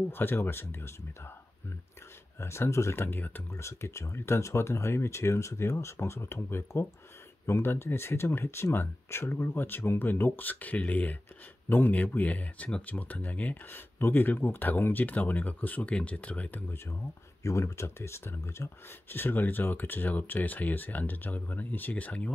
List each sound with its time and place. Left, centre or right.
0.1 s speech: left
2.4 s speech: left
3.5 s speech: left
17.4 s speech: left